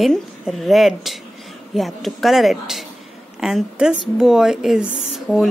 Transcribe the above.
In red. You have to color it. And this boy is holding.